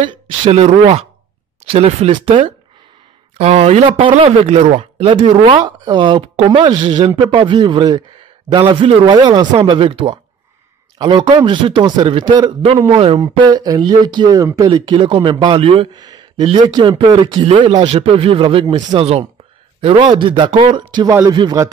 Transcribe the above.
Chez le roi, chez les Philistins, il a parlé avec le roi. Il a dit, roi, comment je ne peux pas vivre dans la ville royale ensemble avec toi? Alors, comme je suis ton serviteur, donne-moi un peu un lieu qui est un peu reculé comme un banlieue, le lieu qui est un peu reculé, là je peux vivre avec mes 600 hommes. Le roi a dit, d'accord, tu vas aller vivre à